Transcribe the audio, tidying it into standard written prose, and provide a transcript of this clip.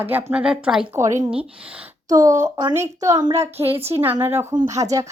আগে আপনারা ট্রাই করেননি। তো অনেক তো আমরা খেয়েছি নানা রকম ভাজা।